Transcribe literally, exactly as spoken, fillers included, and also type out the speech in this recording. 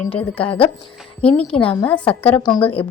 அப்படின்றதுக்காக இன்றைக்கி நாம் சக்கரை பொங்கல் எப்படி.